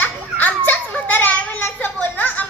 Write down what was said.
आमच्याच म्हाताऱ्या आई वडिलांचं बोलणं.